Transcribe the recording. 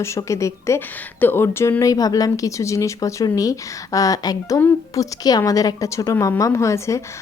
সদস্যকে দেখতে। তো ওর জন্যই ভাবলাম কিছু জিনিসপত্র নিই। একদম পুচকে আমাদের একটা ছোট মাম্মাম হয়েছে।